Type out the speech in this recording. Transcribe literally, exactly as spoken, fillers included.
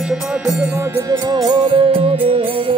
Krishna Krishna Krishna Hare Hare.